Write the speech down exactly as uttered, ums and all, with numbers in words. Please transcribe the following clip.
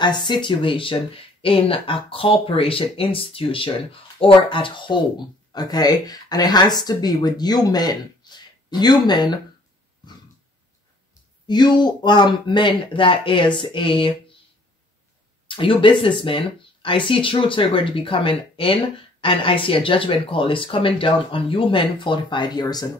A situation in a corporation, institution, or at home. Okay. And it has to be with you men. You men, you um men that is a, you businessmen. I see truths are going to be coming in, and I see a judgment call is coming down on you men forty-five years and